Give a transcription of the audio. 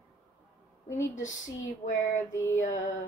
We need to see where the